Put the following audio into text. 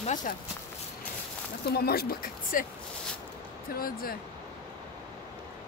מטה. אנחנו ממש בקצה. תראו את זה.